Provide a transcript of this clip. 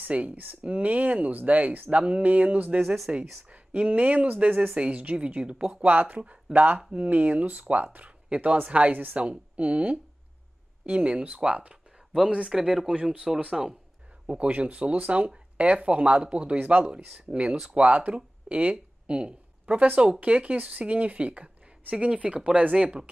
6 menos 10 dá menos 16. E menos 16 dividido por 4 dá menos 4. Então, as raízes são 1 e menos 4. Vamos escrever o conjunto solução. O conjunto solução é formado por dois valores, menos 4 e 1. Professor, o que que isso significa? Significa, por exemplo,